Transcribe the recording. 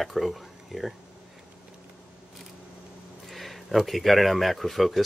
Macro here. Okay, got it on macro focus.